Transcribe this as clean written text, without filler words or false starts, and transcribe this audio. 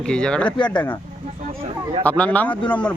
কি জায়গাটা? এটা পিয়ারডাঙ্গা। আপনার নাম? 2 নম্বর।